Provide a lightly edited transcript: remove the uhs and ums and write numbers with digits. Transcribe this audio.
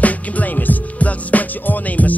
Who can blame us? Thugs is what you all name us.